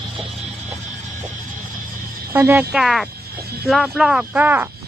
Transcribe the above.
บรรยากาศ รอบๆก็